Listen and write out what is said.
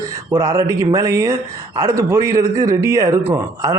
ஒரு அரை அடிக்கு மேலேயும் அடுத்து பொரிகிறதுக்கு ரெடியாக இருக்கும்.